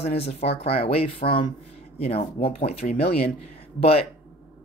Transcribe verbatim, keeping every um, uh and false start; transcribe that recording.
is a far cry away from, you know, one point three million, but